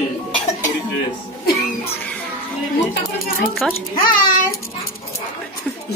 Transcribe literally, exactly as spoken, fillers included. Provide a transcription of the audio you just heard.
High কর।